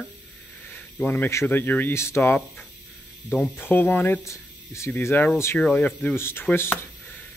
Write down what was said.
You want to make sure that your e-stop, don't pull on it. You see these arrows here, all you have to do is twist.